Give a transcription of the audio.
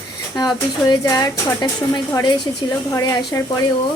Office হয়ে যাওয়ার 6টার সময় ঘরে এসেছিল। ঘরে আসার পরে ও